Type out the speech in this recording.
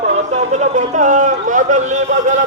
మా తమ్ముల బొమ్మ, మా తల్లి.